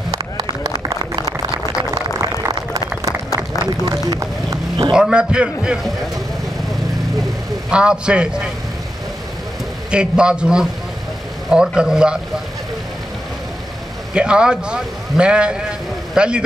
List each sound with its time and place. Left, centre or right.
0.1 s a sound: right
0.5 s run: right
3.9 s a sound: right
4.9 s a man's voice: centre
7.7 s a man's voice: centre
9.8 s a man's voice: centre
14.1 s a man's voice: centre